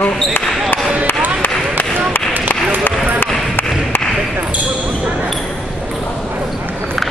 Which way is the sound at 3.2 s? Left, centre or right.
Left.